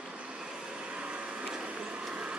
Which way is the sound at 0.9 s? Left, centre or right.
Right.